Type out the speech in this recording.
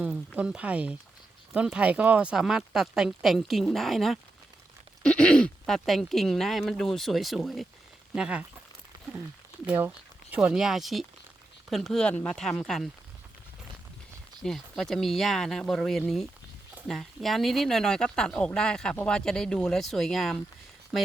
ต้นไผ่ ต้นไผ่ก็สามารถตัดแต่งกิ่งได้นะ ตัดแต่งกิ่งได้มันดูสวยๆนะคะ เดี๋ยวชวนยาชิ เพื่อนๆมาทำกัน เนี่ยก็จะมีหญ้านะบริเวณนี้ นะหญ้านิดๆหน่อยๆก็ตัดออกได้ค่ะ เพราะว่าจะได้ดูและสวยงามไม่